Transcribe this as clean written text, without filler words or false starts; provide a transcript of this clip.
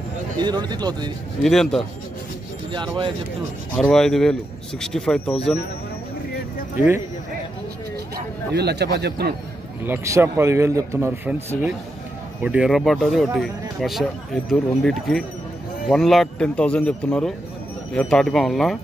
ఇది రెండు తిట్లు అవుతుంది. ఇది ఎంత? ఇది 65 చెప్తున్నాడు. 65,000, 65,000. ఇవి? ఇవి 1,10,000 చెప్తున్నాడు. 1,10,000 చెప్తున్నారు ఫ్రెండ్స్. ఇవి ఒకటి ఎర్రబట్టది, ఒకటి పశ ఎద్దు. రెండింటికి 1,10,000 చెప్తున్నారు. తాటిపాములనా?